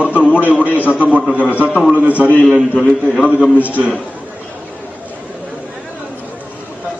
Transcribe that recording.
ஒருத்தர் ஊடை ஊடைய சத்தம் போட்டிருக்கிற, சட்டம் ஒழுங்கு சரியில்லைன்னு சொல்லிட்டு இடது கம்யூனிஸ்ட்.